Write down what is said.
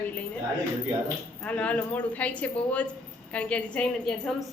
લઈને. હાલો, જલ્દી હાલો. હાલો હાલો, મોડું થાય છે બહુ જ, કારણ કે આજે જઈને ત્યાં જમશું.